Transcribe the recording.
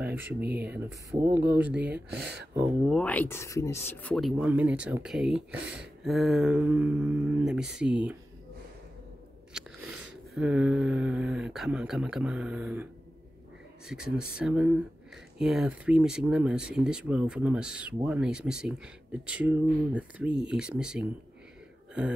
5 should be here, and the 4 goes there. All right, finish 41 minutes. Okay. Let me see. Come on, come on, come on. 6 and 7. Yeah, 3 missing numbers in this row. For numbers 1 is missing, the 2, the 3 is missing.